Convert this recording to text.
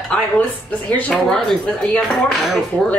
All right, well, here's your fork. You got a fork? I have a fork.